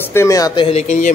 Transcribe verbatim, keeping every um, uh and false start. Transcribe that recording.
सस्ते में आते हैं, लेकिन ये।